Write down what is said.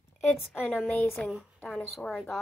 It's an amazing dinosaur I got.